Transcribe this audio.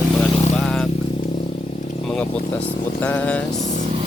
Mga lubak, mga butas-butas.